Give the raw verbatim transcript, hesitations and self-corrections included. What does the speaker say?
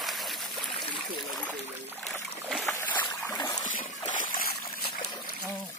Oh.